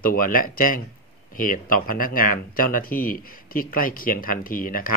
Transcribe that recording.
ตัวและแจ้งเหตุต่อพนักงานเจ้าหน้าที่ที่ใกล้เคียงทันทีนะครับ